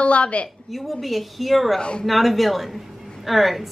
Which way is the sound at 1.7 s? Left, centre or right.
Centre.